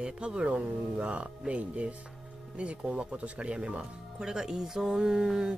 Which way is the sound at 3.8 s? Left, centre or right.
Centre.